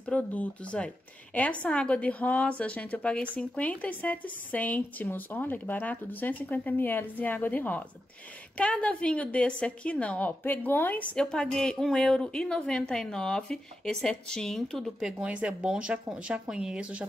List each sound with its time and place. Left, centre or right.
0.0 s a woman's voice: left
8.5 s a woman's voice: left
10.4 s a woman's voice: left
11.1 s speech: centre
15.1 s speech: right